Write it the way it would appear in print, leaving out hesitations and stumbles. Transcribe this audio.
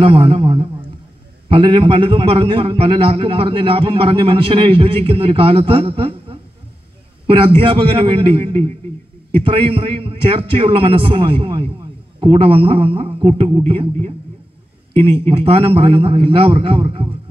കാലമാണ്. പലരും പലതും പറഞ്ഞ്, പല ലാക്കും പറഞ്ഞ്, ലാഭം പറഞ്ഞ് മനുഷ്യനെ വിഭജിക്കുന്ന ഒരു കാലത്ത് ഒരു അധ്യാപകന് വേണ്ടി ഇത്രയും ചേർച്ചയുള്ള മനസ്സുമായി കൂടെ വന്ന, കൂട്ടുകൂടിയ, ഇനി വർത്താനം പറയുന്ന എല്ലാവർക്കും.